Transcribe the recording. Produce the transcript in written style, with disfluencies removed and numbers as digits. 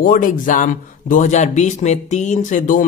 Board exam 2020 में 3 से 2।